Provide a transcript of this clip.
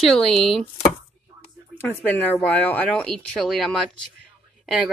Chili. It's been there a while. I don't eat chili that much. And I